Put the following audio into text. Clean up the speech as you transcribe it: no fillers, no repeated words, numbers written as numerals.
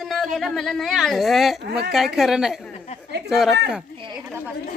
नाव घ्यायला मला नाही आळस. ए, मग काय खरं नाही, जोरात का.